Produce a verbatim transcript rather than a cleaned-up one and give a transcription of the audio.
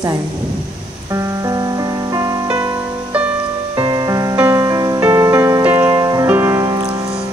Time.